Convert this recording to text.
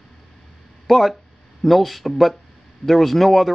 But there was no other